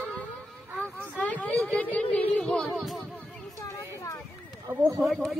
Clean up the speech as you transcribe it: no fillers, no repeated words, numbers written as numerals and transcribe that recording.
It is getting very hot. अब वो hot.